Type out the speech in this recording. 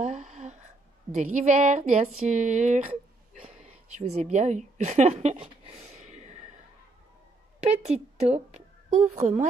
De l'hiver, bien sûr. Je vous ai bien eu. Petite taupe, ouvre-moi.